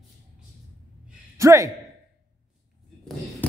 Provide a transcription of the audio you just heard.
Three.